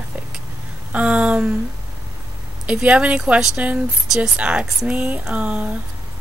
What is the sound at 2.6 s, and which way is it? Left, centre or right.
A woman's voice, centre.